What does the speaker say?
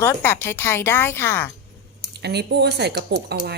รสแบบไทยๆได้ค่ะ อันนี้ปู้ก็ใส่กระปุกเอาไว้